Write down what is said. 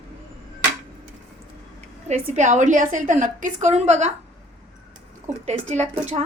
Recipe आवडली असेल तर नक्कीच करून बघा, खूप टेस्टी लागतो चहा.